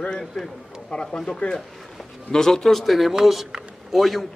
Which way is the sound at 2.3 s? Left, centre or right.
Centre.